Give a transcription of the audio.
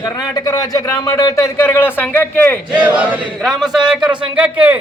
ಕರ್ನಾಟಕ ರಾಜ್ಯ ಗ್ರಾಮಾಡಳಿತ ಅಧಿಕಾರಿಗಳ ಸಂಘಕ್ಕೆ, ಗ್ರಾಮ ಸಹಾಯಕರ ಸಂಘಕ್ಕೆ.